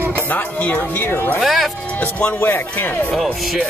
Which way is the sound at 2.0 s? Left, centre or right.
Left.